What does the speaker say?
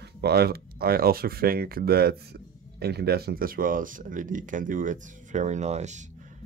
But I also think that incandescent as well as LED can do it very nice.